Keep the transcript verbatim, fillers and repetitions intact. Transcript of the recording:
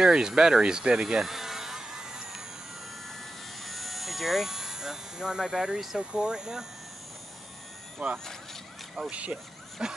Jerry's battery's dead again. Hey Jerry, Yeah. You know why my battery's so cool right now? Why? Oh shit.